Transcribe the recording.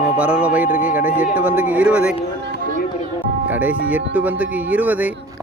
பரவாயில்ல போயிட்டு இருக்கு. கடைசி 8 பந்துக்கு 20. கடைசி 8 பந்துக்கு 20.